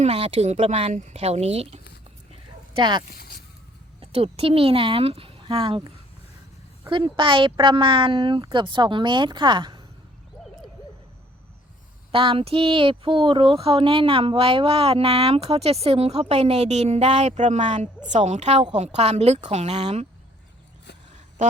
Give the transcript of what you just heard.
มาถึงประมาณแถวนี้ จาก จุดที่มีน้ำห่าง ขึ้นไปประมาณเกือบ2 เมตรค่ะ ตามที่ผู้รู้เขาแนะนำไว้ว่าน้ำเขาจะซึมเข้าไปในดินได้ประมาณ2 เท่าของความลึกของน้ำ ต